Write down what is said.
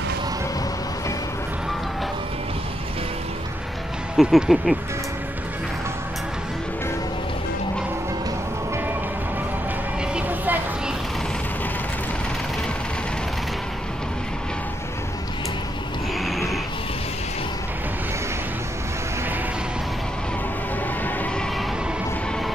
50% Chief.